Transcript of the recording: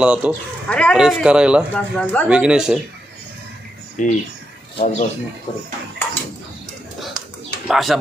जातो प्रेस करायला. विघ्नेश आहे. अशा.